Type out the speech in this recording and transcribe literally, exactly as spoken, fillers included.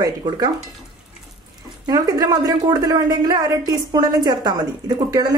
വഴറ്റി കൊടുക്കാം. നിങ്ങൾക്ക് ഇതിന് മധുരം കൂടുതൽ വേണ്ടെങ്കിൽ അര ടീസ്പൂണെല്ലാം ചേർത്താൽ മതി. ഇത് കുട്ടികളെല്ലാം